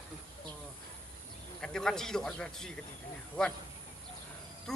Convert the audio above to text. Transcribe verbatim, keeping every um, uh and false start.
Ka ti ka chi do ar chi ka ti. One.